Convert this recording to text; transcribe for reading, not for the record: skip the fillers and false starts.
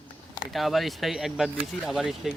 এটা আবার স্প্রে একবার দিছি, আবার স্প্রে।